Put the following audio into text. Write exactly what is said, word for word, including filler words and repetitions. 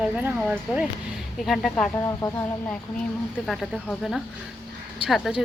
পারবে না, হওয়ার পরে এখানটা কাটানোর কথা হলাম না, এখনই এই মুহূর্তে কাটাতে হবে না। ছাতা।